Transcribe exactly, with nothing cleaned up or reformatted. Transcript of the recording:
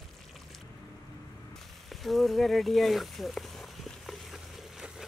ஊறுகாய் ரெடி ஆயிடுச்சு.